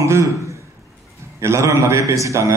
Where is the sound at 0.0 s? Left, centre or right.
Right.